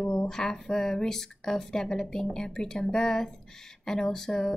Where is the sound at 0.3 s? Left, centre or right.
Centre.